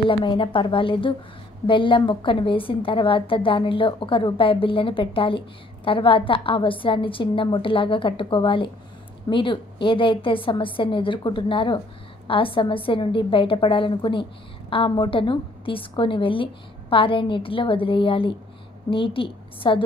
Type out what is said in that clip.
బెల్లమైనా పర్వాలేదు. బెల్లం ముక్కను వేసిన తర్వాత దానిలో ఒక రూపాయి బిళ్ళను పెట్టాలి. తర్వాత ఆ వస్త్రాన్ని చిన్న మూటలాగా కట్టుకోవాలి. మీరు ఏదైతే సమస్యను ఎదుర్కొంటున్నారో ఆ సమస్య నుండి బయటపడాలనుకుని ఆ మూటను తీసుకొని వెళ్ళి పారే నీటిలో వదిలేయాలి. నీటి.